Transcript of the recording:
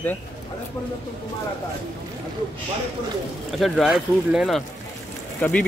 अच्छा dry fruit लेना कभी।